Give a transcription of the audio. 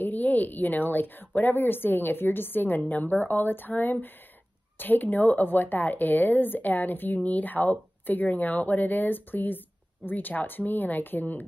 88, you know, like whatever you're seeing, if you're just seeing a number all the time, take note of what that is. And if you need help figuring out what it is, please reach out to me and I can